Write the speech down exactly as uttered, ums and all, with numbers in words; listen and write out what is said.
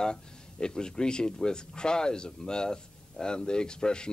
It was greeted with cries of mirth and the expression.